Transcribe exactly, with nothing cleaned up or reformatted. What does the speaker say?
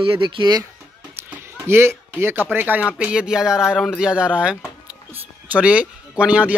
ये देखिए ये ये कपड़े का यहाँ पे ये दिया जा रहा है, राउंड दिया जा रहा है, सॉरी कोनिया दिया।